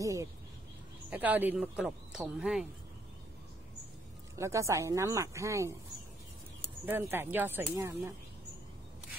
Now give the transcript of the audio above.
เหตุ แล้วก็เอาดินมากลบถมให้ แล้วก็ใส่น้ำหมักให้ เริ่มแตกยอดสวยงามนะ